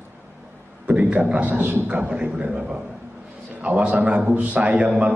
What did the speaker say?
Berikan rasa suka pada ibu dan bapak. Awas anakku, sayang.